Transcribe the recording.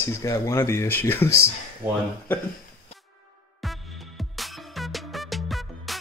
He's got one of the issues. One.